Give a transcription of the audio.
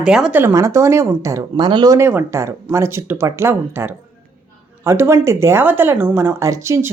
దేవతలు మనతోనే ఉంటారు, మనలోనే ఉంటారు, మన చుట్టుపట్ల ఉంటారు. అటువంటి దేవతలను మనం.